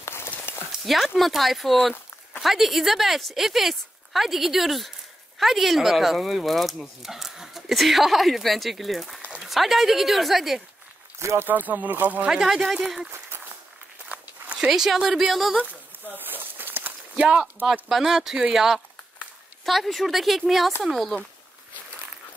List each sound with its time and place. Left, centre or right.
0.0 s a sound: left
0.8 s speech: centre
11.1 s speech: right
11.4 s speech: right
12.3 s speech: centre
14.7 s speech: centre
16.2 s a sound: right
17.8 s speech: centre